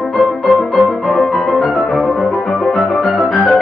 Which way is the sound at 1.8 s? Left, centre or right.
Left.